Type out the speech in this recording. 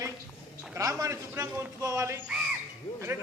గ్రామాన్ని శుభ్రంగా ఉంచుకోవాలి.